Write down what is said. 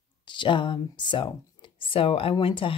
So I went